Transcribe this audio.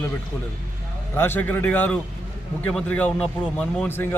పెట్టుకోలేదు. రాజశేఖర రెడ్డి గారు ముఖ్యమంత్రిగా ఉన్నప్పుడు మన్మోహన్ సింగ్.